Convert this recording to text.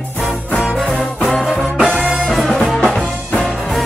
(no speech)